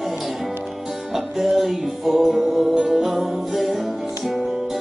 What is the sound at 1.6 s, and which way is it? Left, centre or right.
Music, centre.